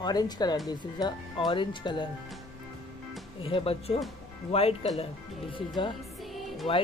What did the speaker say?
Orange color, this is a orange color. ये है बच्चों white color, this is a white.